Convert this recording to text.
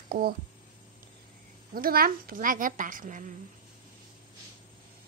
Буду вам благодарна.